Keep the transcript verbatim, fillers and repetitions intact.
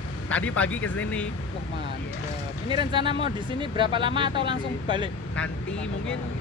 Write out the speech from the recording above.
Tadi pagi ke sini. Wah, mantap. Ini rencana mau di sini berapa lama atau langsung balik? Nanti mungkin.